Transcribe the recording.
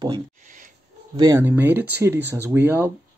Point. The animated series, as well.